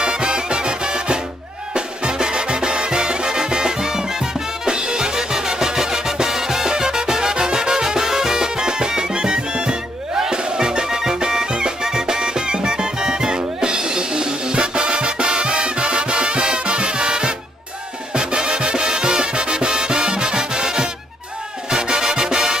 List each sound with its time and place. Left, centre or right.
0.0 s music: right